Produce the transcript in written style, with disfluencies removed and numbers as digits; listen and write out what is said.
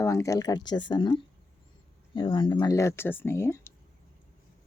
వంకాయలు కట్ చేశాను, ఇవ్వండి మళ్ళీ వచ్చేసినాయి.